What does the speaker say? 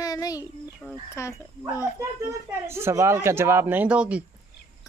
नहीं। सवाल का जवाब नहीं दोगी?